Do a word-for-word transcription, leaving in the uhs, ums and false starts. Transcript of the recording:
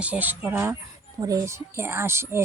শেষ করার পরে।